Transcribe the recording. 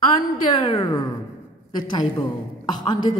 Under the table. Ag, under the